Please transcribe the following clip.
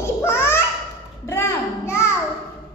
Drum.